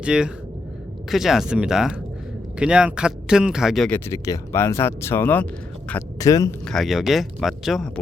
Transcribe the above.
크지 않습니다. 그냥 같은 가격에 드릴게요. 14,000원 같은 가격에 맞죠?